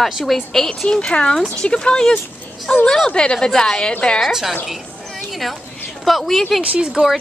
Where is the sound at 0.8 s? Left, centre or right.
Left.